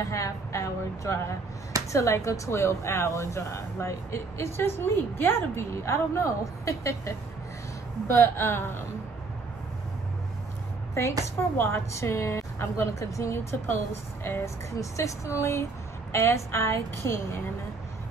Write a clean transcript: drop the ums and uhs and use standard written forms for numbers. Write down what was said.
Half hour drive to like a 12-hour drive. Like, it's just me, gotta be, I don't know. But thanks for watching. I'm gonna continue to post as consistently as I can.